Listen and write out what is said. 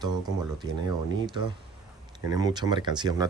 Todo como lo tiene bonito. Tiene mucha mercancía, es una